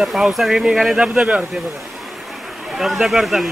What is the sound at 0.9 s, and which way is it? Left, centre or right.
Speech, right.